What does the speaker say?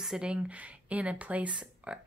Sitting in a place.